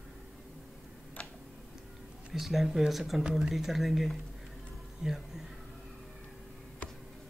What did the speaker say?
इस लाइन को यहाँ से कंट्रोल D कर देंगे यहाँ पे।